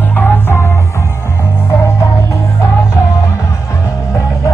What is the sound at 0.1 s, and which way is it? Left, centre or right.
Music, left.